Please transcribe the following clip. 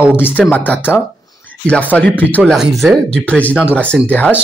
Augustin Matata. Il a fallu plutôt l'arrivée du président de la CNDH,